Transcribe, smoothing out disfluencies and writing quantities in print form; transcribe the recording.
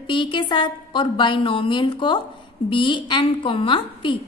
P के साथ और बाइनोमियल को Bn, P।